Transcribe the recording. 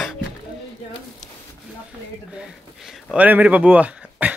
अरे मेरी बबुआ।